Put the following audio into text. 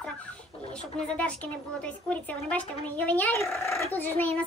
І щоб не задержки не було, то есть куриці, вони, бачите, вони і линяють, і тут же ж в неї на.